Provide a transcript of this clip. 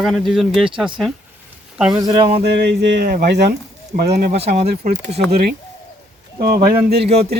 বাগানে দুজন গেস্ট আছেন, তার ভিতরে আমাদের এই যে ভাইজানের বাসা আমাদের ফরিদপুর সদরেই। তো ভাইজান দীর্ঘ 30